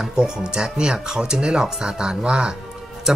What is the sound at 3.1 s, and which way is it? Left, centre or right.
Music, centre.